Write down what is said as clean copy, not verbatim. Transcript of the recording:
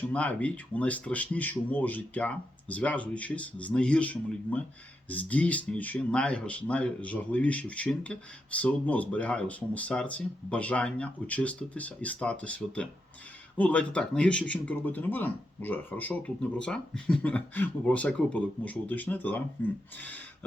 Навіть у найстрашніші умови життя, зв'язуючись з найгіршими людьми, здійснюючи найжахливіші вчинки, все одно зберігає у своєму серці бажання очиститися і стати святим. Ну, давайте так, найгірші вчинки робити не будемо. Вже хорошо, тут не про це. Ну, про всяк випадок мушу уточнити, да?